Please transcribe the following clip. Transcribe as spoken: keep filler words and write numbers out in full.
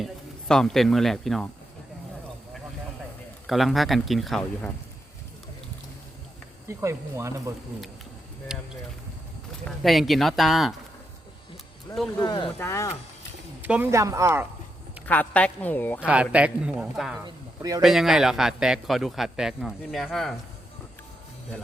ซ้อมเต้นมือแรกพี่น้อง กำลังพากันกินข้าวอยู่ครับ ที่ข่อยหัวนะบ่ถูก ได้ยังกินเนาะตา ต้มดูหมูจ้า ต้มยำออกขาแตกหมูค่ะ ขาแตกหมู จ้า เป็นยังไงเหรอขาแตกขอดูขาแตกหน่อย นี่แม่ห้า